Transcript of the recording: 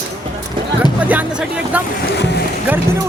गणपती आणण्यासाठी एकदम गर्दीने.